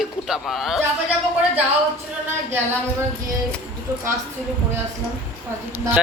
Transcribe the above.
যাবো যাবো করে যাওয়া হচ্ছিল না, গেলাম এবার গিয়ে দুটো কাজ ছিল করে আসলাম।